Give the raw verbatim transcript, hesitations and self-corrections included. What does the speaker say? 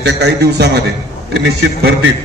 येत्या काही दिवसामध्ये ते निश्चित भरतील.